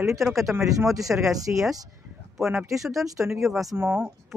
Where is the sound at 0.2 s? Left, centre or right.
Centre.